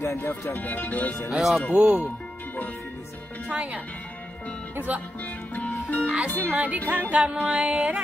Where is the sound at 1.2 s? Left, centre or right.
Centre.